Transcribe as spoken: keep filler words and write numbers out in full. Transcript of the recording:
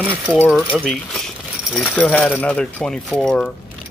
twenty-four of each. We still had another twenty-four.